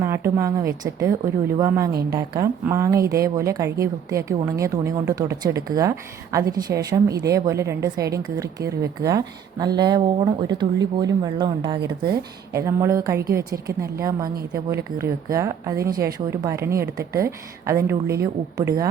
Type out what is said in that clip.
നാട്ടുമാങ്ങ വെച്ചിട്ട് ഒരു ഉലുവ മാങ്ങ ഉണ്ടാക്കാം. മാങ്ങ ഇതേപോലെ കഴുകി വൃത്തിയാക്കി ഉണങ്ങിയ തുണി കൊണ്ട് തുടച്ചെടുക്കുക. അതിനുശേഷം ഇതേപോലെ രണ്ട് സൈഡും കീറി കീറി വെക്കുക. നല്ലവോണം ഒരു തുള്ളി പോലും വെള്ളം ഉണ്ടാകരുത്. നമ്മൾ കഴുകി വെച്ചിരിക്കുന്ന എല്ലാ മാങ്ങ ഇതേപോലെ കീറി വെക്കുക. അതിനുശേഷം ഒരു ഭരണി എടുത്തിട്ട് അതിന്റെ ഉള്ളിൽ ഉപ്പിടുക.